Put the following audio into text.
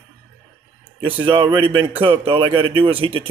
This has already been cooked. All I got to do is heat the